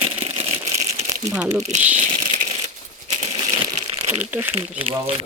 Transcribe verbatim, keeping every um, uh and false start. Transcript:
ভালো বেশ, কালারটা সুন্দর।